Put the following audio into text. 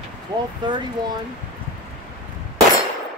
12:31.